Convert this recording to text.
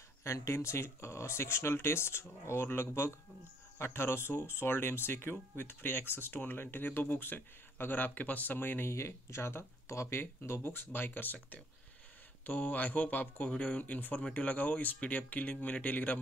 and 10 sectional test और लगभग 1800 solved MCQ with free access to online test. ये दो बुक्स है। अगर आपके पास समय नहीं है ज़्यादा तो आप ये दो बुक्स बाय कर सकते हो। तो I hope आपको वीडियो इन्फॉर्मेटिव लगा हो। इस PDF की लिंक मैंने टेलीग्राम।